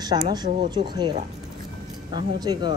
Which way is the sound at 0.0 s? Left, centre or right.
Centre.